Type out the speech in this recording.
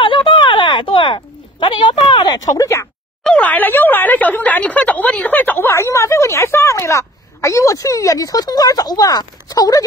要大的，对，咱得要大的，瞅着家。又来了，又来了，小熊仔，你快走吧，你快走吧！哎呀妈，这回你还上来了！哎呦我去呀，你从快走吧，瞅着。